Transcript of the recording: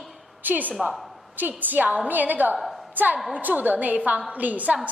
去什么？去剿灭那个站不住的那一方，理上。